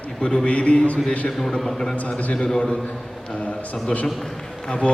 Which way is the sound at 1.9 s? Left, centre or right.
Left.